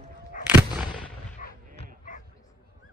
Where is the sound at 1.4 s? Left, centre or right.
Left.